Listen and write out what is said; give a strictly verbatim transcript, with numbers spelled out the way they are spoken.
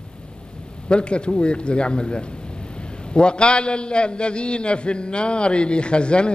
بلكت هو يقدر يعمل ذلك. وقال الذين في النار لخزنة.